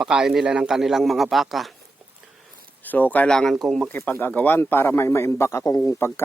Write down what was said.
Pakain nila ng kanilang mga baka. So kailangan kong makipag-agawan para may maimbak akong pagkain.